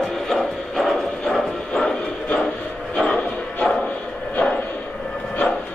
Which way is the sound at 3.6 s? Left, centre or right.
Centre.